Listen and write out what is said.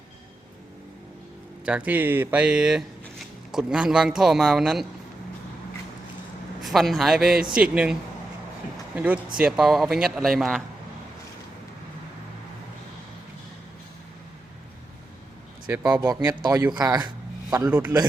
จากที่ไป ขุดงานวางท่อมาวันนั้น ฟันหายไปซีกหนึ่ง ไม่รู้เสียเปาเอาไปงัดอะไรมา เสียเปาบอกงัดตอยูคา ฟันหลุดเลย